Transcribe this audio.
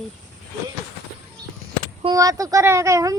હું વાતો કરે કઈ.